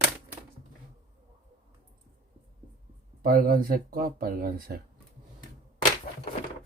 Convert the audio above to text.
빨간색과 빨간색.